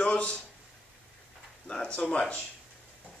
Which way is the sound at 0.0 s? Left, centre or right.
Left.